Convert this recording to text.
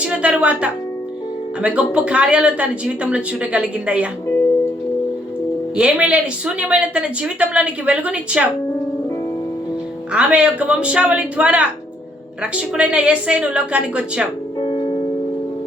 తరువాత ఆమె గొప్ప కార్యాలు తన జీవితంలో చూడగలిగిందయ్యా. ఏమీ లేని శూన్యమైన తన జీవితంలోనికి వెలుగునిచ్చావు. ఆమె యొక్క వంశావళి ద్వారా రక్షకుడైన యేసయ్యను లోకానికి వచ్చావు.